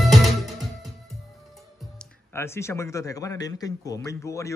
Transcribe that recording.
Xin chào mừng toàn thể các bác đã đến với kênh của Minh Vũ Audio.